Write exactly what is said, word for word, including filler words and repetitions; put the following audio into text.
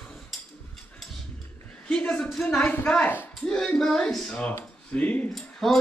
He just too nice guy. He ain't nice. Oh, see?